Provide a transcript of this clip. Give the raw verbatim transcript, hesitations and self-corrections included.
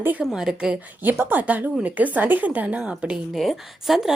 சந்தேகமா இருக்கு, எப்ப பார்த்தாலும் உனக்கு சந்தேகம் தானா அப்படின்னு சந்திரா.